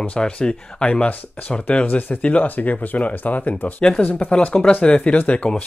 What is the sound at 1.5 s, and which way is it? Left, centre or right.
Speech, left.